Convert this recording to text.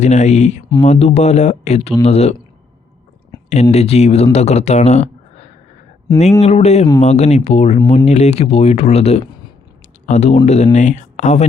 ഇതിനായി മധുബാല എത്തുന്നത്. എന്റെ ജീവിതം തകർത്താണ് നിങ്ങളുടെ മകനിപ്പോൾ മുന്നിലേക്ക് പോയിട്ടുള്ളത്. അതുകൊണ്ട് തന്നെ അവൻ.